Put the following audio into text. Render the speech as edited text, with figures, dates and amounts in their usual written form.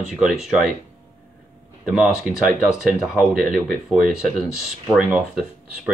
Once you've got it straight, the masking tape does tend to hold it a little bit for you so it doesn't spring off the